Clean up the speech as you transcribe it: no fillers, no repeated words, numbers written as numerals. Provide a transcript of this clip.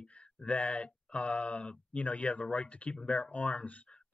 that you have the right to keep and bear arms.